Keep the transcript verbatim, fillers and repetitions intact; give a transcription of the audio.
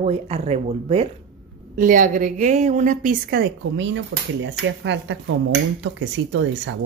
Voy a revolver. Le agregué una pizca de comino porque le hacía falta como un toquecito de sabor.